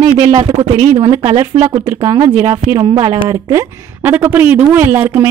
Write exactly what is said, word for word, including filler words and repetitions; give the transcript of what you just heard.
இது எல்லாத்துக்கும் தெரியும். இது வந்து கலர்ஃபுல்லாக கொடுத்துருக்காங்க. ஜிராஃபி ரொம்ப அழகாக இருக்குது. அதுக்கப்புறம் இதுவும் எல்லாருக்குமே.